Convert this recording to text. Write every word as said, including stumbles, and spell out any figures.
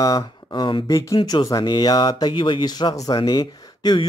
Baking चोसाने या तगी वगी श्राक जाने। त्यो।